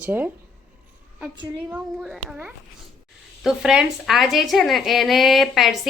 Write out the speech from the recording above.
છે. એકચ્યુઅલીમાં હું હવે તો ફ્રેન્ડ્સ, આ જે છે ને એને પેડસી.